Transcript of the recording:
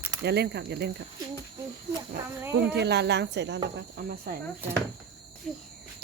อย่าเล่นครับ อย่าเล่นครับ อยากทำแล้ว กุ้งที่เราล้างเสร็จแล้วเราก็เอามาใส่นะจ๊ะ